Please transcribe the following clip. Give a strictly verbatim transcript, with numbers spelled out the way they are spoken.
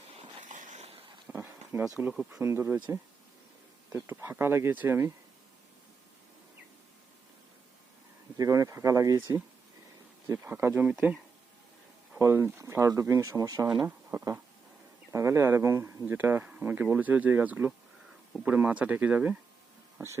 গাছগুলো খুব সুন্দর রয়েছে। তো একটু ফাঁকা লাগিয়েছি আমি, যে কারণে ফাঁকা লাগিয়েছি, যে ফাঁকা জমিতে ফল ফ্লাওয়ার ড্রপিং সমস্যা হয় না ফাঁকা লাগালে। আর এবং যেটা আমাকে বলেছিল যে এই গাছগুলো উপরে মাচা ঢেকে যাবে, আর সে।